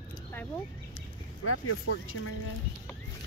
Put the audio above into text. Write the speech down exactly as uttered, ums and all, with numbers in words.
Bible? Wrap your fork, Chimere.